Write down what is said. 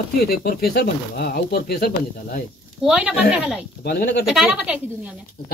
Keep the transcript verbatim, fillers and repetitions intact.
कथी होते प्रोफेसर बन जाबा आ उ प्रोफेसर बन जेता लाई। कोई ना बनते हलै। बनबे ना करते। तो काला पता दुनिया में।